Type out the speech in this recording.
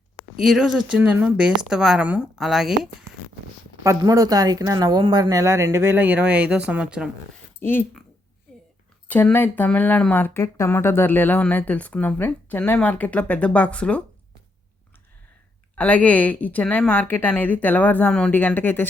ఈరోజు వచ్చిందను బేస్తవారము, అలాగే 13వ తారీఖున నవంబర్ నెల 2025 సంవత్సరం. ఈ చెన్నై తమిళనాడు మార్కెట్ టమాటా ధరలు ఎలా ఉన్నాయో తెలుసుకుందాం ఫ్రెండ్స్. చెన్నై మార్కెట్లో పెద్ద బాక్సులు, అలాగే ఈ చెన్నై మార్కెట్ అనేది తెల్లవారుజామున 1 గంటకైతే.